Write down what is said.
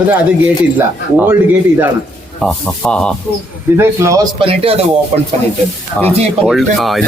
അത് ഗേറ്റ് ഇല്ല, old gate ഇതാണ്. ഇത് ക്ലോസ് பண்ணிட்டு അത് ഓപ്പൺ பண்ணிட்டு. ഓൾഡ്. ഇത്.